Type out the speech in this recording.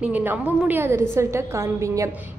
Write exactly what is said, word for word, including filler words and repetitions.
நீங்கள் நம்ப முடியாத ரிசல்ட்டை காண்பீங்க.